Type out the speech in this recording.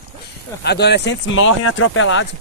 Adolescentes morrem atropelados.